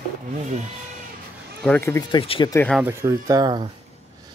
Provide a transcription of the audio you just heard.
Vamos ver. Agora que eu vi que tá a etiqueta errada aqui, ele tá.